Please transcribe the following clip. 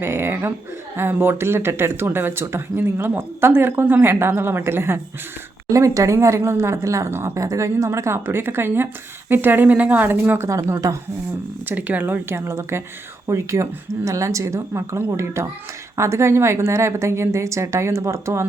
വേഗം ബോട്ടിലിട്ടിട്ട് എടുത്തു കൊണ്ട് വെച്ചു കേട്ടോ. ഇനി നിങ്ങൾ മൊത്തം തീർക്കൊന്നും വേണ്ട എന്നുള്ള മട്ടിൽ നല്ല മിറ്റടിയും കാര്യങ്ങളൊന്നും നടന്നില്ലായിരുന്നു. അപ്പോൾ അത് കഴിഞ്ഞ് നമ്മുടെ കാപ്പിടിയൊക്കെ കഴിഞ്ഞ് മിറ്റടിയും പിന്നെ ഗാർഡനിങ്ങും ഒക്കെ നടന്നു കേട്ടോ. ചെടിക്ക് വെള്ളം ഒഴിക്കാനുള്ളതൊക്കെ ഒഴിക്കുകയും എല്ലാം ചെയ്തു. മക്കളും കൂടി കേട്ടോ. അത് കഴിഞ്ഞ് വൈകുന്നേരം ആയപ്പോഴത്തേക്ക് എന്തേ ചേട്ടായി ഒന്ന് പുറത്ത് പോകാൻ.